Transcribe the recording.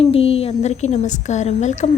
అండి, అందరికీ నమస్కారం. Welcome.